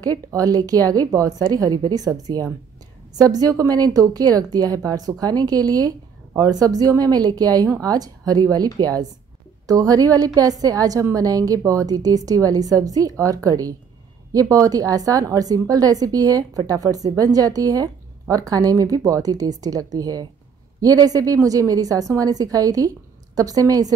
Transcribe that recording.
और लेके आ गई बहुत सारी हरी भरी सब्जियां। सब्जियों को मैंने धो के रख दिया है बाहर सुखाने के लिए और सब्जियों में मैं लेके आई हूँ आज हरी वाली प्याज। तो हरी वाली प्याज से आज हम बनाएंगे बहुत ही टेस्टी वाली सब्ज़ी और कढ़ी। ये बहुत ही आसान और सिंपल रेसिपी है, फटाफट से बन जाती है और खाने में भी बहुत ही टेस्टी लगती है। ये रेसिपी मुझे मेरी सासू माँ ने सिखाई थी, तब से मैं इसे